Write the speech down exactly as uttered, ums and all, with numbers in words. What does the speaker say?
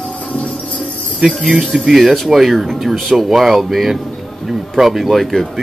I think you used to be, that's why you're, you were so wild, man. You were probably like a big